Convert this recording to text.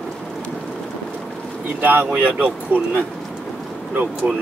Ib nrab kuj yog Doj Khun na, Doj Khun.